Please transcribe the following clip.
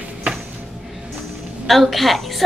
Okay, so.